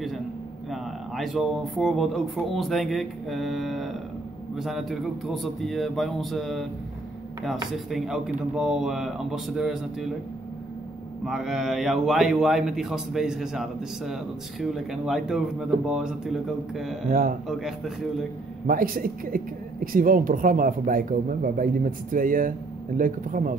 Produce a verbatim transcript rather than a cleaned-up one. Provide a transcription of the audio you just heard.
En ja, hij is wel een voorbeeld ook voor ons, denk ik. Uh, we zijn natuurlijk ook trots dat hij uh, bij onze ja, stichting Elk Kind een Bal uh, ambassadeur is natuurlijk. Maar uh, ja, hoe hij, hoe hij met die gasten bezig is, ja, dat is, uh, dat is gruwelijk. En hoe hij tovert met een bal is natuurlijk ook, uh, ja. ook echt gruwelijk. Maar ik, ik, ik, ik zie wel een programma voorbij komen waarbij jullie met z'n tweeën een leuke programma